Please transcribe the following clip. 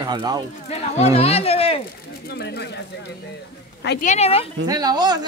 Ahí tiene, ¿ve? Se lavó.